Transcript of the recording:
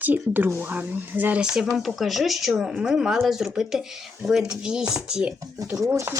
202. Зараз я вам покажу, що ми мали зробити в 202.